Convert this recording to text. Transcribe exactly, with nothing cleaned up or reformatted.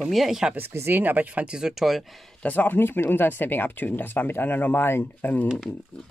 Von mir, ich habe es gesehen, aber ich fand sie so toll. Das war auch nicht mit unseren Stampin' Up-Tüten, das war mit einer normalen ähm,